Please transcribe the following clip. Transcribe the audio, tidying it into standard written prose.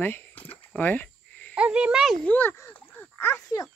Né? Olha. Eu vi mais uma. Assim, ó.